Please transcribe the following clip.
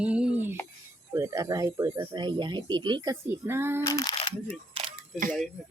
เปิดอะไร เปิดอะไร อย่าให้ติดลิขสิทธิ์นะ เป็นไร